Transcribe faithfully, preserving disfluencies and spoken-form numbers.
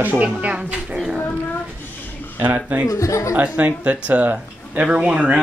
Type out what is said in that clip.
Get downstairs. And I think I think that uh, everyone around.